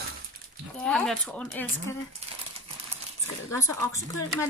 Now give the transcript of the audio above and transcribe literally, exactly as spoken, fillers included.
Ja. Jamen, jeg tror, hun elsker det. Skal du ikke også have oksekød,